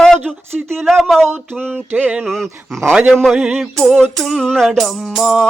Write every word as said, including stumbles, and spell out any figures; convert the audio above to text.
రోజు శిథిలమవుతుంటేను మాయమైపోతున్నడమ్మా.